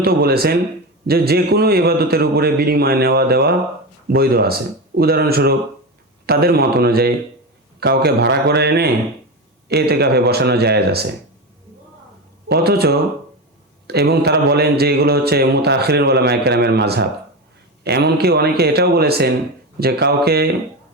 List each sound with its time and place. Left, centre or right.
0.0 s speech: right
12.5 s speech: right